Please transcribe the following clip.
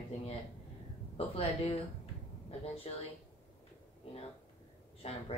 Anything yet. Hopefully I do eventually. You know, trying to break.